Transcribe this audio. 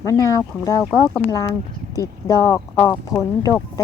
มะนาวของเราก็กำลังติดดอกออกผลดก